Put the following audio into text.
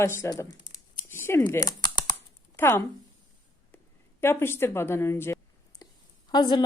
Başladım. Şimdi tam yapıştırmadan önce hazırladım.